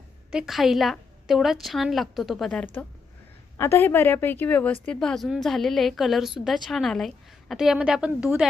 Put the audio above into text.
ते खायला तेवढा छान लागतो तो पदार्थ. आता हे बऱ्यापैकी व्यवस्थित भाजून झालेलं आहे, कलरसुद्धा छान आला आहे. आता यामध्ये आपण दूध